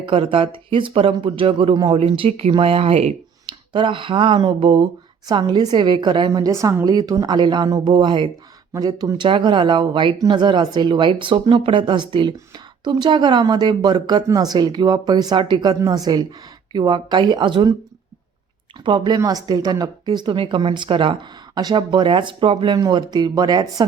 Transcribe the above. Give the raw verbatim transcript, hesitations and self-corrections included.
करतात. हीच परमपूज्य गुरुमाऊलींची किमया आहे. तर हा अनुभव सांगली सेवेकर आहे, म्हणजे सांगली इथून आलेला अनुभव आहे. म्हणजे तुमच्या घराला वाईट नजर असेल, वाईट स्वप्न पडत असतील, तुमच्या घरामध्ये बरकत नसेल किंवा पैसा टिकत नसेल किंवा काही अजून प्रॉब्लेम असतील तर नक्कीच तुम्ही कमेंट्स करा. अशा बऱ्याच प्रॉब्लेमवरती बऱ्याच.